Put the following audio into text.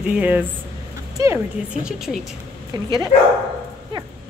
It is. There it is. Here's your treat. Can you get it? Here.